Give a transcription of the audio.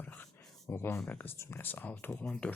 Oğlan və qız cümləsi 6 oğlan, 4.